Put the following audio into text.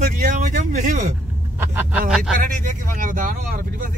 ගියා මචං මෙහෙම. අර රයිට් කරන්නේ දෙකේ මං අර දානවා අර පිටිපස්සේ.